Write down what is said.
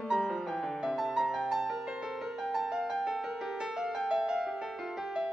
(no speech)